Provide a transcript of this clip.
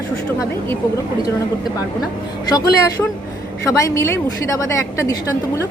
সুষ্ঠুভাবে এই প্রোগ্রাম পরিচালনা করতে পারবো না। সকলে আসুন, সবাই মিলে মুর্শিদাবাদে একটা দৃষ্টান্তমূলক।